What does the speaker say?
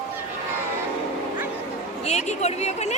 গিয়ে কি করবি ওখানে?